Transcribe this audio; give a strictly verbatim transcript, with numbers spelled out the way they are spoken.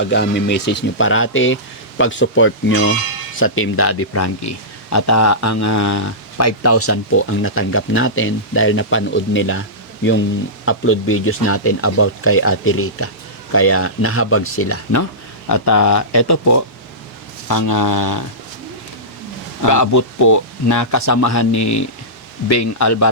Pag-message nyo parati, pag-support nyo sa Team Daddy Frankie. At ah, ang ah, five thousand po ang natanggap natin dahil napanood nila yung upload videos natin about kay Ate Rica. Kaya nahabag sila, no? At ah, eto po ang uh, kaabot po na kasamahan ni Beng Alvarez.